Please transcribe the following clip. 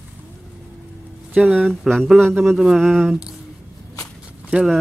Jalan pelan-pelan teman-teman. Jalan.